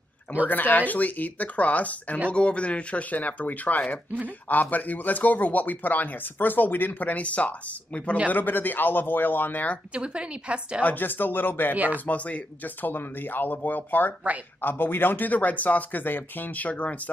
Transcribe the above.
And we're going to actually eat the crust, and we'll go over the nutrition after we try it. But let's go over what we put on here. So first of all, we didn't put any sauce. We put a little bit of the olive oil on there. Did we put any pesto? Just a little bit, but it was mostly just told them the olive oil part. Right. But we don't do the red sauce because they have cane sugar and stuff.